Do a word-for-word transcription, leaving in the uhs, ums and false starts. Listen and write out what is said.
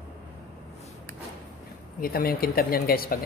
Kita mo yung kintab niyan guys pag